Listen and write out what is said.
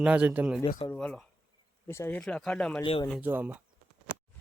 ના જઈને તમને દેખાડું. હાલો, પછી એટલા ખાડામાં લેવાની જો આમાં.